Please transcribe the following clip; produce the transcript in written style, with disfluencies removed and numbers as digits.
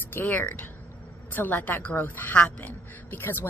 Scared to let that growth happen because when